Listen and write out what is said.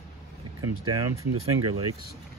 It comes down from the Finger Lakes.